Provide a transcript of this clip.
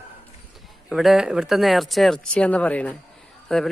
ഇവിടുത്തെ നേർച്ച ഇറച്ചിയാന്ന് പറയണേ. അതേപോലെ.